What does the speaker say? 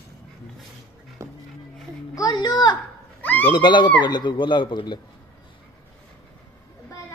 गोलू। गोलू बेला को पकड़ ले तू, गोला को पकड़ ले।